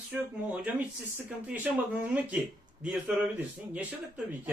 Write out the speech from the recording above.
Yok mu? Hocam hiç siz sıkıntı yaşamadınız mı ki diye sorabilirsin. Yaşadık tabii ki.